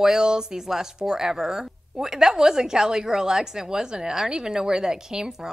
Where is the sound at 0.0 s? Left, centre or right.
Centre.